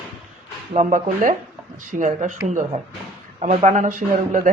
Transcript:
লম্বা করলে সিঙ্গারাটা সুন্দর হয়। আমার বানানো সিঙ্গারাগুলো।